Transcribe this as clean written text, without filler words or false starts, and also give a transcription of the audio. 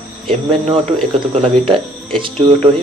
MnO2 එකතු කළ විට H2O2 හි.